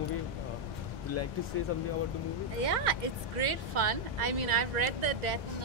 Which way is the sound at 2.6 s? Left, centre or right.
Right.